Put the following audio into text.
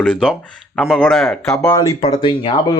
சொல்லியிருந்தோம். நம்ம கூட கபாலி படத்தை ஞாபகம்.